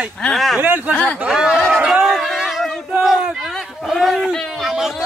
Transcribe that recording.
হ্যাঁ।